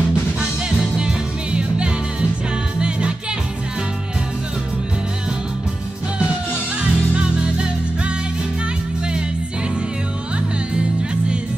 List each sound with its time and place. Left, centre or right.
0.9 s music: right
6.8 s music: right
10.7 s music: right